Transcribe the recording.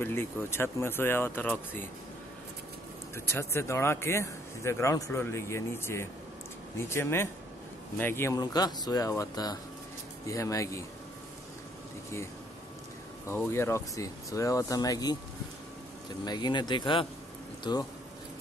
बिल्ली को छत में सोया हुआ था रॉक्सी, तो छत से दौड़ा के सीधे ग्राउंड फ्लोर ले गया नीचे। नीचे में मैगी हम लोग का सोया हुआ था। यह है मैगी, देखिए हो गया रॉक्सी सोया हुआ था मैगी। जब मैगी ने देखा तो।